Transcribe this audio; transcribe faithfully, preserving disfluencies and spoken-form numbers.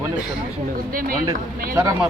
Sir.